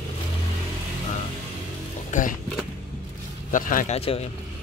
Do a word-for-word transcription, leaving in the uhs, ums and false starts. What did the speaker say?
À, ok, giật hai cái chưa em.